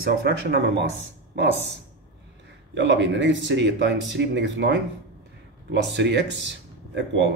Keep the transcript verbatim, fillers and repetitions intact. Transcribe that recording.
نساوي fraction، نعمل مقص مقص. يلا بينا، negative three times three ب negative nine plus three x equal.